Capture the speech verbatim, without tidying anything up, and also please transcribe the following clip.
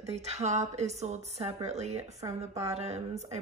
The top is sold separately from the bottoms. I